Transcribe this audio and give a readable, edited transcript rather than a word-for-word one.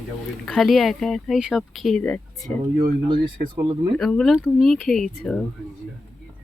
খালি একা একাই সব খেয়ে যাচ্ছে। ওইগুলো যে শেষ করলে তুমি, ওগুলো তুমিই খেয়েছো।